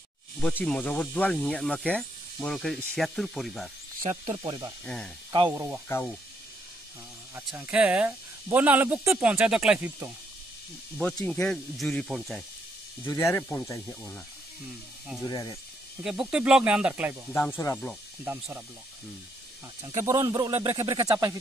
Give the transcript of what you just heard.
Bo chini Mojobor Dual hing yama khe, boro khe 76 poribar. 76 poribar. Kau ro wo. Kau. Acha, hing khe bo nang le buktui ponchayat wo kláiphi tong? Bo chini khe Juri ponchayat. Juriare ponchayat hing yag ou na. Juriare. Hing khe buktui block ni under klái bo? Damsora block. Damsora block. Acha, hing khe boro ni brouh le brekhe brekhe chápai phi?